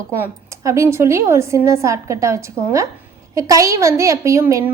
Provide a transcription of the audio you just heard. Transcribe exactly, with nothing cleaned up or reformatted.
இருக்கும் அப்படின்னு சொல்லி ஒரு சின்ன ஷார்ட்கட்டாக வச்சுக்கோங்க. கை வந்து எப்பயும் மென்.